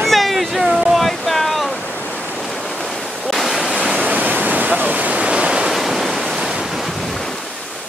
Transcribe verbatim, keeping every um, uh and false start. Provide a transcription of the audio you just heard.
Major wipeout! Uh-oh.